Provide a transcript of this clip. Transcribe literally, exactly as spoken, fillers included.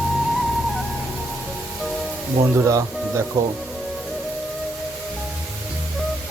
বন্ধুরা দেখো।